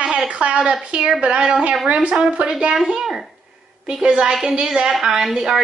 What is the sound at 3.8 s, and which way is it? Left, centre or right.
Speech, centre.